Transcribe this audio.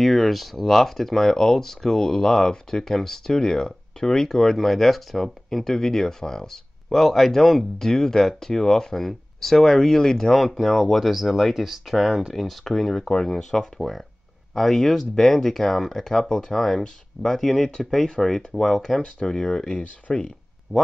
Viewers laughed at my old school love to CamStudio to record my desktop into video files. Well, I don't do that too often, so I really don't know what is the latest trend in screen recording software. I used Bandicam a couple times, but you need to pay for it while CamStudio is free.